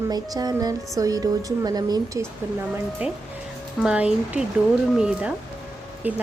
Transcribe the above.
My channel. So ఈరోజు మనం ఏం చేస్తున్నామంటే మా ఇంటి డోరు మీద ఇలా.